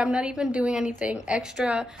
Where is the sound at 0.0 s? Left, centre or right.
Centre.